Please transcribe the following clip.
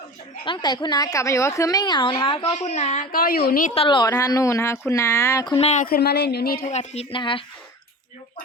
ตั้งแต่คุณน้ากลับมาอยู่ก็คือไม่เหงานะคะ ก็คุณน้าก็อยู่นี่ตลอดนะคะนู่นนะคะ คุณน้าคุณแม่ขึ้นมาเล่นอยู่นี่ทุกอาทิตย์นะคะ